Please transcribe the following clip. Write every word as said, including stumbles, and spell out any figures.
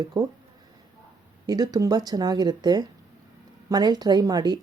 ಇದು ತುಂಬ ಚೆನ್ನಾಗಿರುತ್ತೆ, ಮನೇಲಿ ಟ್ರೈ ಮಾಡಿ.